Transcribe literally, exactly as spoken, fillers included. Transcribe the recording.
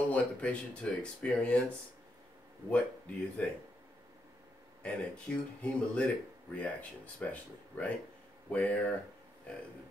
Want the patient to experience, what do you think? An acute hemolytic reaction, especially, right? Where uh,